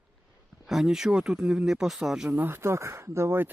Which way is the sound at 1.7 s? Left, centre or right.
Centre.